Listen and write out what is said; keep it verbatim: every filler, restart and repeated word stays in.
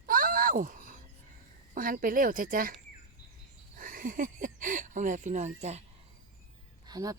อ้าว มาหันไปเร็วจ้ะจ้ะ พ่อแม่พี่น้องจ้ะ หันมา